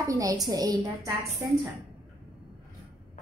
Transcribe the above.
Cabinet in the data center.